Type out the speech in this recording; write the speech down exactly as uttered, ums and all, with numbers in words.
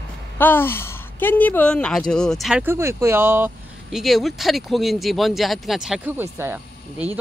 아, 깻잎은 아주 잘 크고 있고요. 이게 울타리 콩인지 뭔지 하여튼간 잘 크고 있어요. 근데 이